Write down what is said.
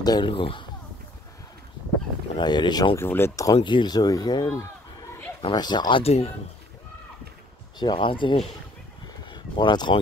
Bordel, quoi. Voilà, il y a les gens qui voulaient être tranquilles ce week-end. Ah ben, c'est raté. C'est raté. Pour la tranquillité.